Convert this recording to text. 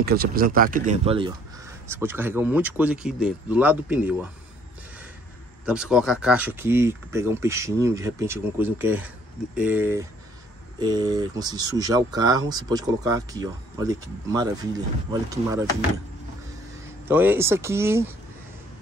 Quero te apresentar aqui dentro, olha aí, ó. Você pode carregar um monte de coisa aqui dentro, do lado do pneu, ó. Dá pra você colocar a caixa aqui, pegar um peixinho, de repente alguma coisa não quer como se sujar o carro, você pode colocar aqui, ó. Olha que maravilha, olha que maravilha. Então é isso aqui.